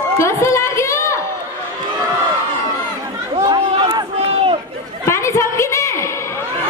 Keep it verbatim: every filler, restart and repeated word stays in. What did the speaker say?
कस्तो लाग्यो? पानी छम्किने?